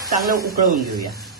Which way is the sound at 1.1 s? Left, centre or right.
Centre.